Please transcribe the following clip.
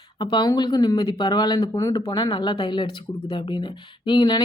அப்போ அவங்களுக்கும் நிம்மதி, பரவாயில்ல இந்த பொண்ணுக்கிட்ட போனால் நல்லா தையல் அடித்து கொடுக்குது அப்படின்னு. நீங்கள்.